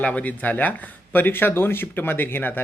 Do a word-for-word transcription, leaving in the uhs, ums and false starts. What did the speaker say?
कालावधीत झाल्या. परीक्षा दोन शिफ्टमध्ये घेण्यात आल्या.